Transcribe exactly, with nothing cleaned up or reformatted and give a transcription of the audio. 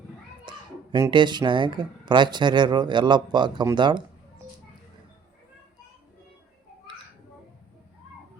Venkatesh Nayak, ಪ್ರಾಚಾರ್ಯರು Yallappa ಕಮದಾಳ್.